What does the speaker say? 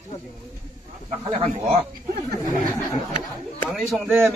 Angni songde.